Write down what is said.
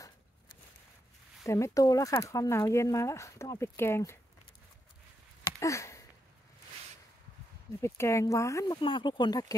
แต่ไม่โตแล้วค่ะ ความหนาวเย็นมาแล้ว ต้องเอาไปแกง เอาไปแกงหวานมากๆ ทุกคน ถ้าแก